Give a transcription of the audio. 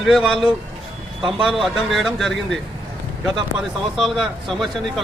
Railway వాళ్ళు స్తంభాలు అడ్డం వేయడం జరిగింది. గత 10 సంవత్సరాలుగా సమస్యని ఇక్కడ.